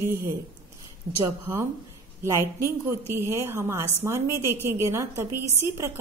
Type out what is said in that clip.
है। जब हम लाइटनिंग होती है, हम आसमान में देखेंगे ना, तभी इसी प्रकार।